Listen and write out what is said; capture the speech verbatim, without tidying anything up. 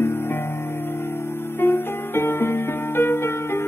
(no speech)